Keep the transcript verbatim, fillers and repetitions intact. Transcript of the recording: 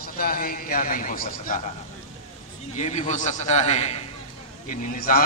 सकता है, क्या नहीं हो सकता। ये भी हो सकता है कि निज़ाम।